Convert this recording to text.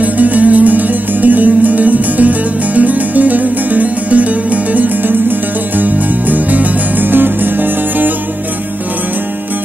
(no speech)